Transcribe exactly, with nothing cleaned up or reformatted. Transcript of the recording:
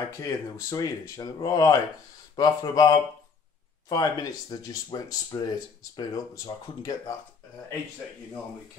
IKEA, and they were Swedish, and they were all right. But after about five minutes, they just went sprayed, sprayed open, so I couldn't get that uh, edge that you normally can.